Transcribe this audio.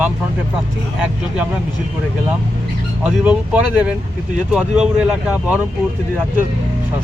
বামফ্রন্টের প্রার্থী একযোগে আমরা মিছিল করে গেলাম। অধীরবাবু পরে দেবেন, কিন্তু যেহেতু অধীরবাবুর এলাকা বহরমপুর, তিনি রাজ্য